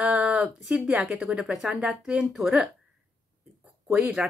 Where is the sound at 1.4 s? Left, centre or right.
Centre.